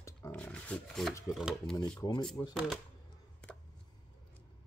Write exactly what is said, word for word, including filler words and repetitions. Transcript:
And hopefully it's got a little mini comic with it.